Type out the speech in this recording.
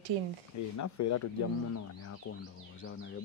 18th. Naffe era tujja munoonyaako ndowooza.